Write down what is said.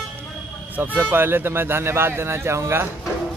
सबसे पहले तो मैं धन्यवाद देना चाहूँगा।